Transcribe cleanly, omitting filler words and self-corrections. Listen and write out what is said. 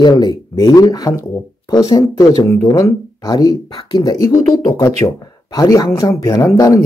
Daily, 매일 한 5% 정도는 발이 바뀐다. 이것도 똑같죠. 발이 항상 변한다는.